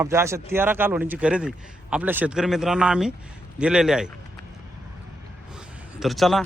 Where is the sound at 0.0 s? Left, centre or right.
Centre.